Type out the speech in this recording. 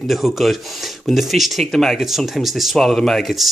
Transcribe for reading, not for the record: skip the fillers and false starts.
The hook out. When the fish take the maggots, sometimes they swallow the maggots.